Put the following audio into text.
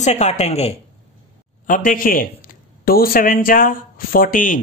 से काटेंगे। अब देखिए 2 7 जा 14।